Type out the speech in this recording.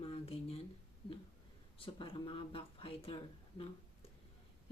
Mga ganyan, no? So, para mga backfighter, no?